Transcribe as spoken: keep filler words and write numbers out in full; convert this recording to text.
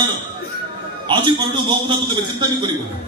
ଆଜି ପରଠୁ ମୋ କଥା ତୁ କେବେ ଚିନ୍ତା ବି କରିବୁନି।